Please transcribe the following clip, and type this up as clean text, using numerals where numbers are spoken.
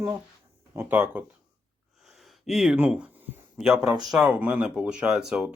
Отак от. І, ну, я правша, в мене виходить.